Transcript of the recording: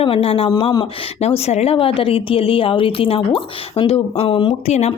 ನಾವು ಸರಳವಾದ ರೀತಿಯಲ್ಲಿ ಯಾವ ರೀತಿ ನಾವು ಒಂದು ಮುಕ್ತಿಯನ್ನು.